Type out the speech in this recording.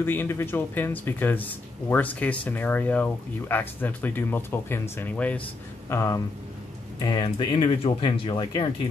The individual pins because worst case scenario, you accidentally do multiple pins anyways. And the individual pins, you're like guaranteed.